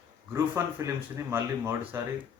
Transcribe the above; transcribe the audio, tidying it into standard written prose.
Group 1 ఫిలిమ్స్ని మళ్ళీ మొదటిసారి.